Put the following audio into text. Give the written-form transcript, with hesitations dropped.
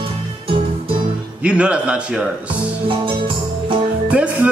You know that's not yours. This